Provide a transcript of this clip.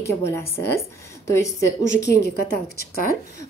Ega bo'lasiz. То есть уже keyingi katalog chiqqan.